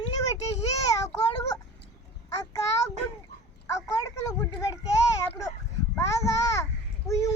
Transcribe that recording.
అన్ని పెట్టేసి ఆ కోడిపిల్ల గుడ్డు పెడితే అప్పుడు బాగా.